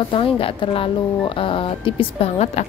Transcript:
Potongnya nggak terlalu tipis banget.